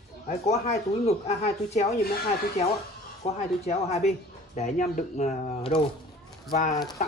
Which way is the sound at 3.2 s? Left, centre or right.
Left.